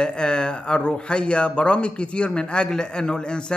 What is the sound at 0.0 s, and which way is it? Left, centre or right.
Speech, centre.